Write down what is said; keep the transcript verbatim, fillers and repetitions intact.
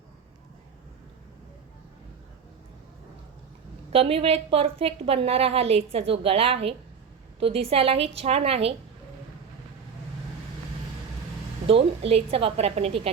कमी वेळेत परफेक्ट बनणारा हा लेसचा जो गळा आहे तो दिसायलाही छान आहे. दोन लेसचा वापर आपण या ठिकाणी.